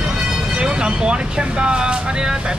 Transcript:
这阮南部按呢欠甲按呢台。